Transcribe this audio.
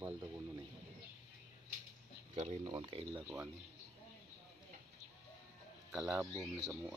Balda kuno ni. Kari noon kaila ko ani. Kalabom ni sa mua.